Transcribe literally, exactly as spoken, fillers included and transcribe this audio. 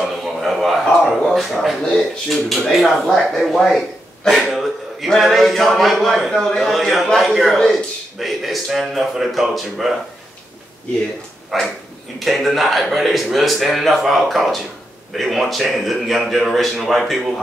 No more. That's why. Oh, the World Star lit, shoot, but they not black, they white. Even Man, they talking black though. They out there black as a bitch. They they standing up for the culture, bro. Yeah. Like, you can't deny it, bro. They really standing up for our culture. They want change. This young generation of white people.